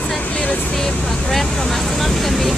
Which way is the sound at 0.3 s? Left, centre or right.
Left.